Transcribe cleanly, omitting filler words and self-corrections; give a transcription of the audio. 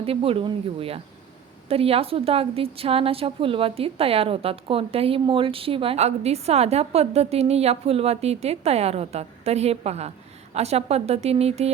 बुडवून घेऊया. तर यासुद्धा अगदी छान अशा फुलवाती तयार होतात, कोणत्याही मोल्डशिवाय अगदी साध्या पद्धतीने या फुलवाती इथे तयार होतात. तर हे पहा, अशा पद्धतीने इथे.